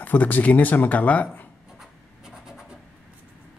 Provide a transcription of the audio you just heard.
Αφού δεν ξεκινήσαμε καλά.